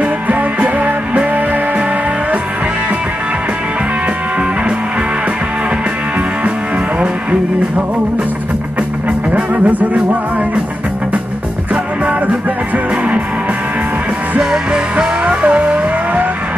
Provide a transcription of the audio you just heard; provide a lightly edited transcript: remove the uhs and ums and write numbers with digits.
Come get me. No pretty host and a visiting wife come out of the bedroom. Send me.